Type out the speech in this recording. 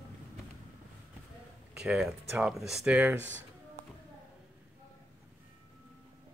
Okay, at the top of the stairs.